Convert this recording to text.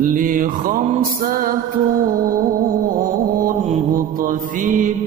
لي خمسة أطفي.